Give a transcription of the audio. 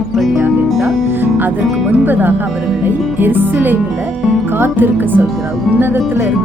எப்படியாக என்றால், அதற்கு முன்பதாக அவர்களை எருசலேமில் காத்திருக்க சொல்கிறார். உன்னதத்தில்.